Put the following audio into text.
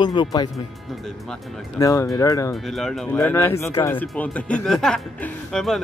No meu pai também. Não, daí não mata nós, não. Não, é melhor não. Melhor não, Melhor não arriscar, não tô nesse ponto ainda. Mas, mano,